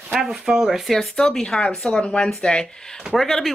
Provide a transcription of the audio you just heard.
I have a folder. See, I'm still behind. I'm still on Wednesday. We're going to be